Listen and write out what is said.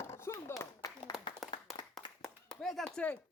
সুন্দর পেয়ে যাচ্ছে।